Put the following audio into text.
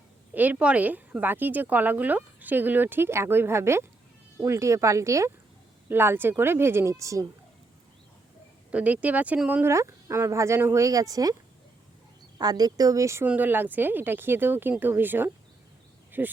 এরপরে বাকি যে কলাগুলো সেগুলো ঠিক একইভাবে উল্টিয়ে পাল্টিয়ে লালচে করে ভেজে নিচ্ছি। তো দেখতে পাচ্ছেন বন্ধুরা, আমার ভাজানো হয়ে গেছে আর দেখতেও বেশ সুন্দর লাগছে। এটা খেতেও কিন্তু ভীষণ।